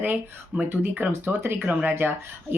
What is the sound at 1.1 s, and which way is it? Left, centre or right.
Speech, right.